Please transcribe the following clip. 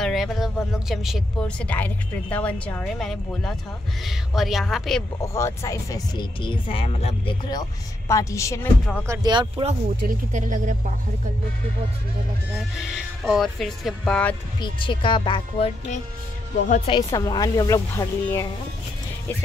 रहे हैं, मतलब हम लोग जमशेदपुर से डायरेक्ट वृंदावन जा रहे हैं, मैंने बोला था। और यहाँ पे बहुत सारी फैसिलिटीज़ हैं, मतलब देख रहे हो पार्टीशन में ड्रॉ कर दिया और पूरा होटल की तरह लग रहा है। बाहर का लुक भी बहुत सुंदर लग रहा है। और फिर इसके बाद पीछे का बैकवर्ड में बहुत सारे सामान भी हम लोग भर लिए हैं। इसमें।